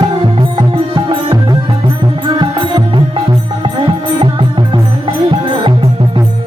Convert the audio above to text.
Krishna Krishna Hare Hare, Hare Ram Hare Ram.